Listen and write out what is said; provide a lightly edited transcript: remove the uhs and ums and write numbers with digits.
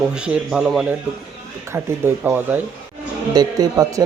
মহিষের ভালো মানের খাঁটি দই পাওয়া যায়। দেখতেই পাচ্ছেন।